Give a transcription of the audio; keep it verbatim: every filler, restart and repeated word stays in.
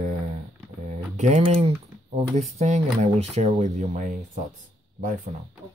uh, gaming of this thing, and I will share with you my thoughts. Bye for now.